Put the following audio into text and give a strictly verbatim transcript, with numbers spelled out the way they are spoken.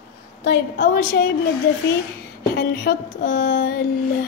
طيب أول شيء بنبدأ فيه حنحط آه.